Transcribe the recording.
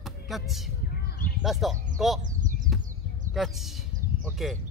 キャッチ。ラスト5。キャッチ。オッケー。